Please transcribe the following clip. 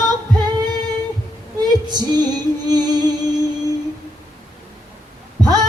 옆에 있지.